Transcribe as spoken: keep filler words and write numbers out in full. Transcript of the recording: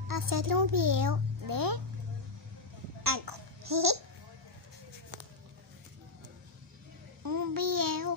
Hacer un video de algo. Un video.